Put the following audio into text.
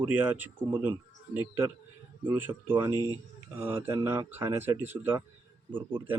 या चिक्कूमधून नेक्टर मिळू शकतो आणि त्यांना खाण्यासाठी सुद्धा भरपूर त्यांना.